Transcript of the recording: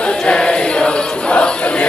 J-O to welcome.